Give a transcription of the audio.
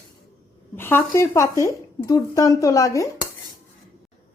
ভাতের পাতে দুর্দান্ত লাগে।